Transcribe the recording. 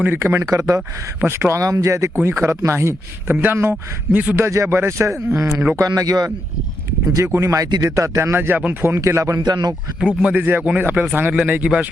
कोणी रिकमेंड करतं, पण स्ट्रॉंग आर्म जे आहे ते कोणी करत नाही. तर मित्रांनो, मी सुद्धा ज्या बऱ्याचशा लोकांना किंवा जे कोणी माहिती देतात त्यांना जे आपण फोन केला, पण मित्रांनो, प्रूफमध्ये जे आहे कोणी आपल्याला सांगितलं नाही की बा.